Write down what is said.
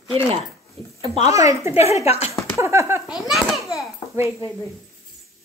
இருங்க, பாப்பா எடுத்துட்டே இருக்கா. என்னது இது? Wait wait wait.